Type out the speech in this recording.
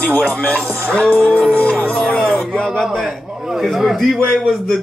See what I meant? Oh, hold on, y'all got that? Because when D-Wade was the